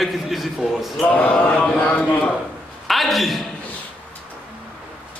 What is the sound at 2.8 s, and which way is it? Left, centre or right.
Speech, centre.